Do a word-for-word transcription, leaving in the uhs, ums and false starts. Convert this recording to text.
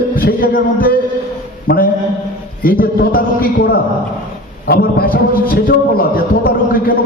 সেই জায়গার মধ্যে মানে এই যে তদারকি করা, আবার পাশাপাশি সেটাও বলা যে তদারকি কেন।